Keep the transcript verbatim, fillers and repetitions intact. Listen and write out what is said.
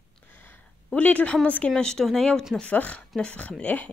وليت الحمص كيما شفتوا هنايا وتنفخ تنفخ مليح.